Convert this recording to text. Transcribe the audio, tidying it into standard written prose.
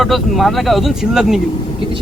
Dose मारला का अजून शिल्लक निघेल. किती?